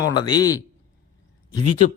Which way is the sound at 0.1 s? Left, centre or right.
Centre.